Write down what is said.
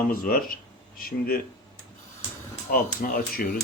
Var. Şimdi altını açıyoruz.